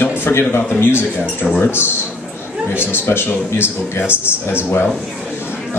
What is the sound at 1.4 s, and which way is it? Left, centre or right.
Speech, left.